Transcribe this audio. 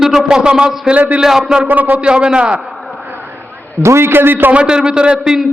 দুটো পচা মাছ ফেলে দিলে আপনার কোনো ক্ষতি হবে না। 2 কেজি টমেটোর ভিতরে 3।